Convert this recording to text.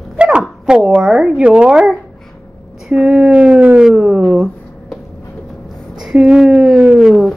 You're not 4, you're 2. 2.